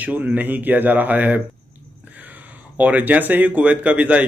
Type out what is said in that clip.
Issue नहीं किया जा रहा है। और जैसे ही कुवैत का वीज़ा।